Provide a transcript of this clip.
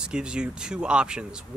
Gives you two options.